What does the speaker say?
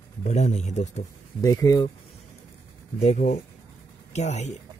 बड़ा नहीं है दोस्तों। देखो देखो क्या है ये।